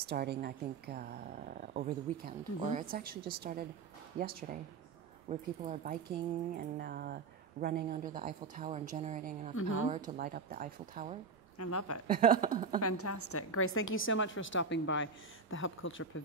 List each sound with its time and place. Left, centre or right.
0.1 s a woman's voice: right
9.6 s a woman's voice: left
9.8 s a woman's voice: right
11.5 s a woman's voice: left
12.1 s a woman's voice: right
12.8 s a woman's voice: left